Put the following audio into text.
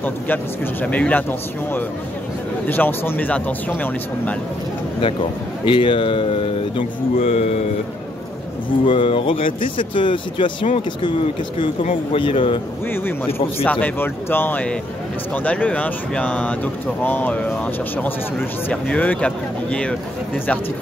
En tout cas, puisque j'ai jamais eu l'intention, déjà on sonde mes intentions, mais on les sonde mal. D'accord. Et donc vous regrettez cette situation? Comment vous voyez le Oui, moi je trouve ça révoltant et scandaleux. Hein. Je suis un doctorant, un chercheur en sociologie sérieux qui a publié des articles.